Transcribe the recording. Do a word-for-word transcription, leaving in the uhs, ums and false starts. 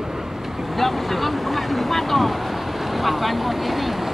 Ya aku tangan pernah liwat to. Liwat ban kok kene.